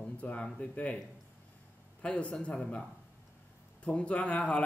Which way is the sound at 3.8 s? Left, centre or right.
Centre.